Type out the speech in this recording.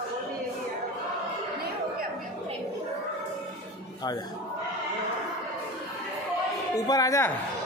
आ जा, ऊपर आ जा।